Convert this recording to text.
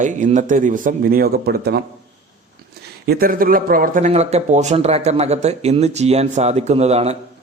ഇന്നത്തെ ദിവസം വിനിയോഗപ്പെടുത്തണം. ഇത്തരത്തിലുള്ള പ്രവർത്തനങ്ങളൊക്കെ പോഷൻ ട്രാക്കറിനകത്ത് ഇന്ന് ചെയ്യാൻ സാധിക്കുന്നതാണ്.